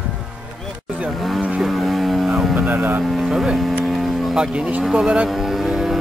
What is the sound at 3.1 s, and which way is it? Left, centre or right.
Vehicle, centre.